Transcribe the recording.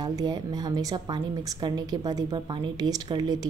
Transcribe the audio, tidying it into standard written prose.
डाल दिया है। मैं हमेशा पानी मिक्स करने के बाद एक बार पानी टेस्ट कर लेती।